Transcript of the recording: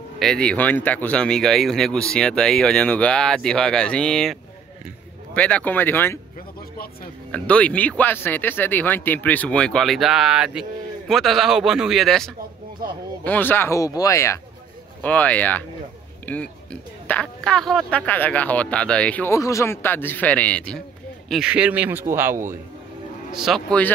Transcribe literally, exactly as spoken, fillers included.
Edivane tá com os amigos aí, os negociantes aí, olhando o gado devagarzinho. Pé da como, Edivane? Venda dois mil e quatrocentos. dois mil e quatrocentos. Esse Edivane tem preço bom e qualidade. Quantas arrobas não via dessa? Uns arroba. Uns arroba, olha. Olha. Tá carrota, cada garrotada aí. Hoje os homens tá diferente. Encheram mesmo os curral hoje. Só coisa.